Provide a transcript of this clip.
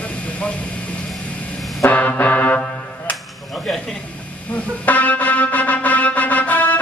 Okay.